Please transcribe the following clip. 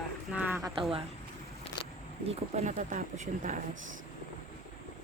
Nakakatawa. Hindi ko pa natatapos yung taas.